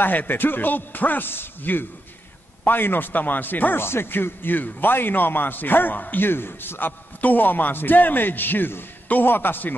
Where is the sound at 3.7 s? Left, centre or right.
Left.